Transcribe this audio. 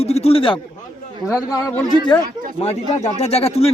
দিকে তুলে দেওয়া। প্রশাসনকে আমরা বলছি যে মাটিটা যার যার জায়গায় তুলে।